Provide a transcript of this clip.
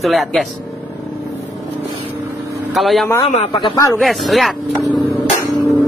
Tuh lihat guys. Kalau Yamaha mah pakai palu guys, lihat.